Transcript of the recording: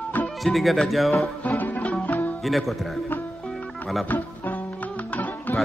Sidi Gada Diao, Guinée Équatoriale, Malabo.